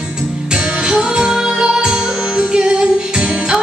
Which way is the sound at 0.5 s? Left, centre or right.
Right.